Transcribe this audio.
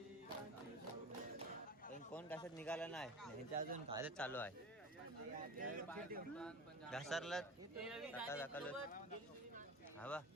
पण कोण कशात निघाला नाही, ह्यांच्या अजून घालत चालू आहे. घसरलं सकाळ सकाळ हवा.